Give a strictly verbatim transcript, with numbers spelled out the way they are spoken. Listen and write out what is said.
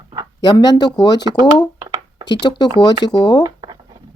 옆면도 구워지고 뒤쪽도 구워지고.